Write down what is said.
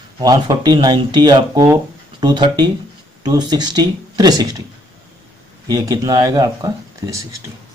140, 90 आपको 230, 260, 360, ये कितना आएगा आपका 360।